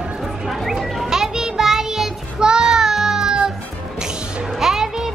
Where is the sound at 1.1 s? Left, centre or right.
Centre.